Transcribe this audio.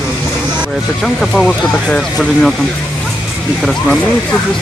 Тачанка, повозка такая с пулеметом. И красноармейцы.